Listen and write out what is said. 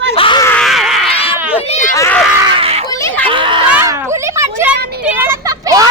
పులి మనిషి తినడం తప్పే.